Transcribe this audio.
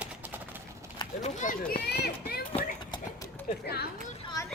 옐로우 카드.